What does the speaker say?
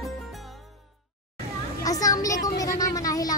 अस्सलाम वालेकुम, मेरा नाम मनाहिल।